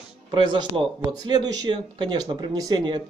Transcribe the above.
Произошло вот следующее. Конечно, при внесении